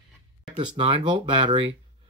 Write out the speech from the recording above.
This 9-volt battery.